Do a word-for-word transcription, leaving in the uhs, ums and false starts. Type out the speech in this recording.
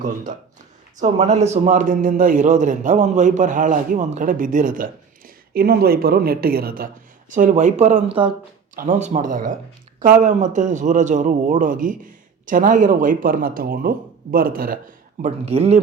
ಅಂತ. ಸೊ ಮನೇಲಿ ಸುಮಾರು ದಿನದಿಂದ ಇರೋದ್ರಿಂದ ಒಂದು ವೈಪರ್ ಹಾಳಾಗಿ ಒಂದು ಕಡೆ ಬಿದ್ದಿರುತ್ತೆ, ಇನ್ನೊಂದು ವೈಪರು ನೆಟ್ಟಗಿರುತ್ತೆ. ಸೊ ಇಲ್ಲಿ ವೈಪರ್ ಅಂತ ಅನೌನ್ಸ್ ಮಾಡಿದಾಗ ಕಾವ್ಯ ಮತ್ತು ಸೂರಜ್ ಅವರು ಓಡೋಗಿ ಚೆನ್ನಾಗಿರೋ ವೈಪರ್ನ ತಗೊಂಡು ಬರ್ತಾರೆ. ಬಟ್ ಗಿಲ್ಲಿ.